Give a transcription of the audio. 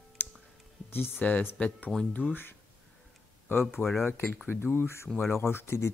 10, ça se pète pour une douche. Hop, voilà, quelques douches. On va leur rajouter des